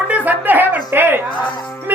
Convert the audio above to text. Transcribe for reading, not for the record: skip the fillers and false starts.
సందేహం అంటే.